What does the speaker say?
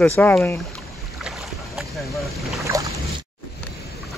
Ustedes saben.